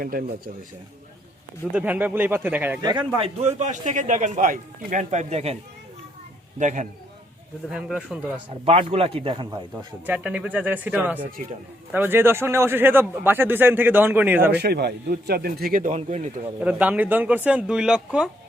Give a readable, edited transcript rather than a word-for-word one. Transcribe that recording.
Time বাচ্চা দিছে। দুধের ভ্যান পাইপগুলো এই পাশ থেকে দেখায় একবার। দেখেন ভাই, দুই পাশ থেকে দেখেন ভাই, কি ভ্যান পাইপ দেখেন, দেখেন। দুধের ভ্যানগুলো সুন্দর আছে। আর বাটগুলা কি দেখেন ভাই দর্শক। চারটা নিপে চার জায়গায় ছিটানো আছে। ছিটানো। তারপর যে দর্শক নিয়ে অবশ্যই সে তো বাসায় 2-4 দিন থেকে দহন করে নিয়ে যাবে। অবশ্যই ভাই, 2-4 দিন থেকে দহন করে নিতে পারবে। এটার দাম নির্ধারণ করছেন 2 লক্ষ।